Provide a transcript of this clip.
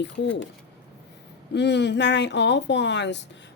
คู่ Nine of Wands.